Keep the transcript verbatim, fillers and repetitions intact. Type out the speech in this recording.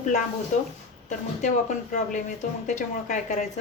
लांब होतो, तर मग तेव्हा पण प्रॉब्लेम येतो. मग त्याच्यामुळं काय करायचं?